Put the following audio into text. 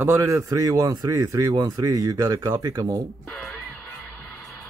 How about it at 313, 313? You got a copy? Come on.